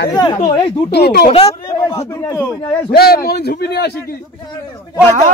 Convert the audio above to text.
এই দুটো। এই মমিন ঝুপি নিয়ে আসি কি?